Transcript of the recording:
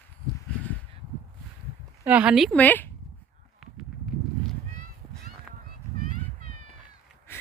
Er han ikke med?